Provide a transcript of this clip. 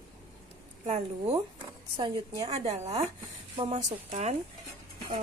Lalu selanjutnya adalah memasukkan